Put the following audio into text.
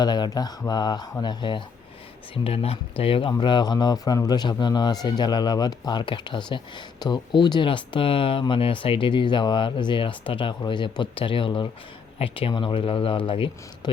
জায়গাটা বা অনেকে চিনতে না। যাই হোক, আমরা এখনো পুরানপুলের সামনে আছে জালালাবাদ পার্ক একটা আছে। তো ও যে রাস্তা মানে সাইডে দিয়ে যাওয়ার যে রাস্তাটা করা হয়েছে পথচারী হলোর আইটিয়া মনে করি যাওয়ার লাগে। তো।